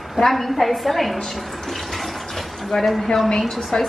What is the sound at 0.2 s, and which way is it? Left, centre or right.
A woman's voice, centre.